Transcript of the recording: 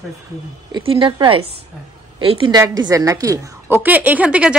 এই তিনটার প্রাইস, এই তিনটা এক ডিজাইন নাকি? ওকে, এখান থেকে।